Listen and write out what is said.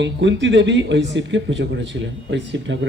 কুন্তি দেবী ওই শিবকে পুজো করেছিলেন, ওই শিব ঠাকুরের।